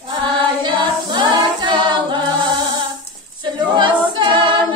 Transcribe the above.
А я плакала, слезка.